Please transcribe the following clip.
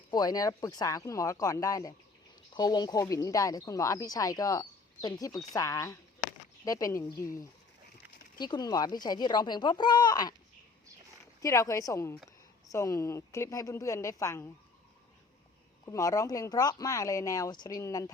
ป่วยเนี่ยเราปรึกษาคุณหมอก่อนได้เลย โควิดนี่ได้เลยคุณหมออภิชัยก็เป็นที่ปรึกษา ได้เป็นอย่างดี ที่คุณหมออภิชัยที่ร้องเพลงเพราะๆอ่ะ ที่เราเคยส่งคลิปให้เพื่อนๆได้ฟัง คุณหมอร้องเพลงเพราะมากเลยแนวสรินนันท